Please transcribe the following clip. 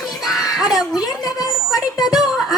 அட உயர்ந்தவர் படித்ததோ.